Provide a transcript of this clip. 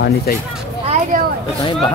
બહારની સાઈડ. તો તમે બહાર.